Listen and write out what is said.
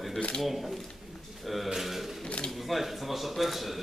Диплом. Ну, ви знаєте, це ваша перша.